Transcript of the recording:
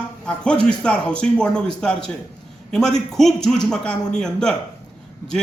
આખો જ વિસ્તાર હાઉસિંગ બોર્ડનો વિસ્તાર છે, એમાંથી ખૂબ જૂજ મકાનોની અંદર જે